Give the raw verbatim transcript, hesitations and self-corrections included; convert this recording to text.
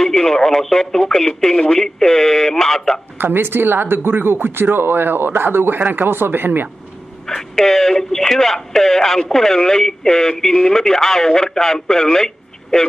Inuu cuno sababta ku kaliftayna weli ma cadda. Khamiistii ilaa hadda guriga uu ku jiro oo dhexda ugu xiran kama soo bixin miya? Sida aan ku helnay fiidnimadii caawa, warka aan ku helnay.